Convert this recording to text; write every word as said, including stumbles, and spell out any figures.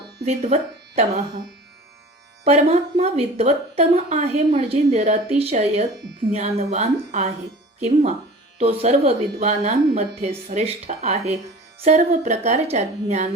विद्वत्तमः. परमात्मा विद्वत्तम आहे म्हणजे निरतिशय ज्ञानवान आहे किंवा तो सर्व विद्वानांमध्ये श्रेष्ठ आहे. सर्व प्रकारच्या ज्ञान.